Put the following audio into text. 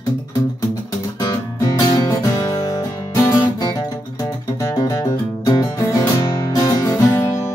(no speech)